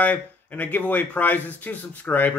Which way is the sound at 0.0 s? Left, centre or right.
Left.